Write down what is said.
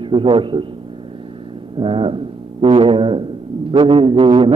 Resources. The